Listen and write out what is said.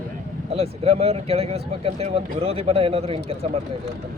ಅಲ್ಲ, ಸಿದ್ದರಾಮಯ್ಯ ಅವ್ರನ್ನ ಕೆಳಗಿಳಿಸ್ಬೇಕಂತೇಳಿ ಒಂದು ವಿರೋಧಿ ಬಣ ಏನಾದರೂ ಹಿಂಗೆ ಕೆಲಸ ಮಾಡ್ತಾ ಇದೆ ಅಂತ.